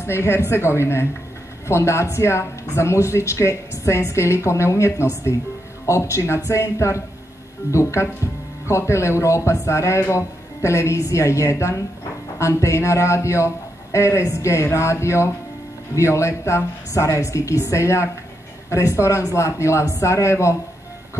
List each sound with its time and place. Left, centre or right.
0.0 s speech: left